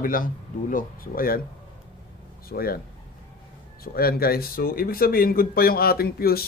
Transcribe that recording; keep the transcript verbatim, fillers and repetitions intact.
Kabilang dulo. So ayan. So ayan. So ayan guys. So ibig sabihin good pa yung ating fuse.